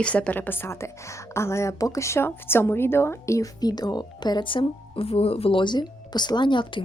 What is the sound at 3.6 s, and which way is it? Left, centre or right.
Speech, left.